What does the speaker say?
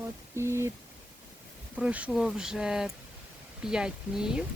От, і пройшло вже 5 днів.